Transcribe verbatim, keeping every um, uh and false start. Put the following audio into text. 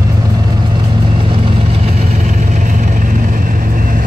(no speech)